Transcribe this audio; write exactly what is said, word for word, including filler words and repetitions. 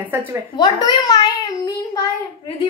सच में। What do you mean by Riddhi?